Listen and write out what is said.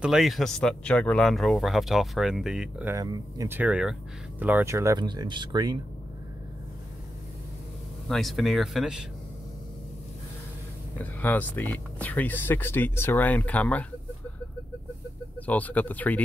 The latest that Jaguar Land Rover have to offer in the interior, the larger 11-inch screen. Nice veneer finish. It has the 360 surround camera. It's also got the 3D